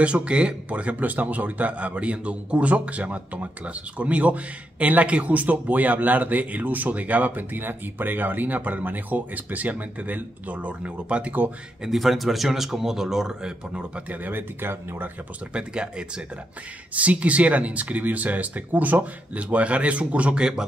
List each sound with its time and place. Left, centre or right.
0.0 s a man's voice: right
11.8 s speech: centre
14.2 s speech: right
15.5 s speech: centre
16.9 s speech: right